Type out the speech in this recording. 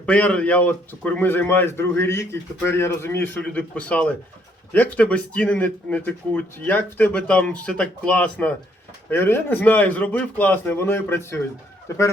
Тепер я от курми займаюсь другий рік, і тепер я розумію, що люди писали, як в тебе стіни не текуть, як в тебе там все так класно. А я говорю, я не знаю, зробив класно, воно і працює. Тепер.